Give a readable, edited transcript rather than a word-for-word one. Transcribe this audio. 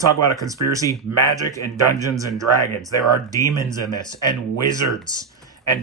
Talk about a conspiracy, magic and Dungeons and Dragons. There are demons in this and wizards and